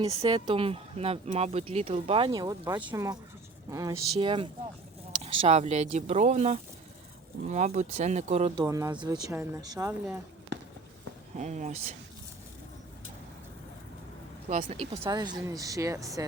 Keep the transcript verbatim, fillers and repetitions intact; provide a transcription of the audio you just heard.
Сетум, мабуть, Little Bunny. От бачимо ще шавлія дібровна. Мабуть, це не кородонна, а звичайна шавлія. Ось. Класно. І посаджені ще сет.